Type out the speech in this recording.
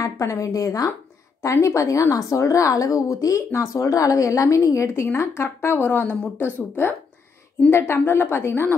Add பண்ண வேண்டியதுதான். தண்ணி பார்த்திங்கன்னா நான் சொல்கிற அளவு ஊற்றி, நான் சொல்கிற அளவு எல்லாமே நீங்கள் எடுத்திங்கன்னா கரெக்டாக வரும் அந்த முட்டை சூப்பு. இந்த டம்ளரில் பார்த்திங்கன்னா நான்